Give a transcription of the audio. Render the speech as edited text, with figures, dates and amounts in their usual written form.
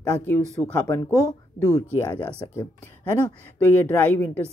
ताकि उस सूखापन को दूर किया जा सके, है ना। तो ये ड्राई विंटर।